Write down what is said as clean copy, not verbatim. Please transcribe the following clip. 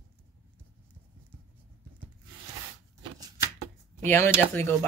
Yeah, I'm gonna definitely go buy.